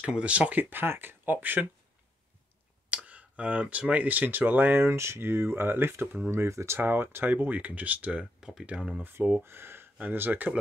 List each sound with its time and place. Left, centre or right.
0.0 s speech: centre
2.9 s speech: centre
9.0 s speech: right